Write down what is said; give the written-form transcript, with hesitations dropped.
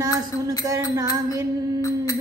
सुनकर नागिन।